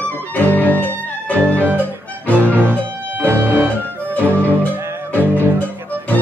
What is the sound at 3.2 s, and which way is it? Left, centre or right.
Music, right.